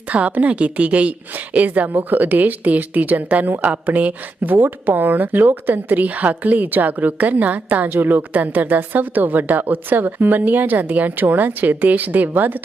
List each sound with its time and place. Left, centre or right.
0.1 s a woman's voice: right